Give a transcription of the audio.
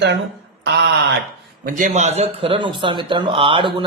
मित्रांनो? 8. म्हणजे माझं खरं नुकसान मित्रांनो 8 गुणा.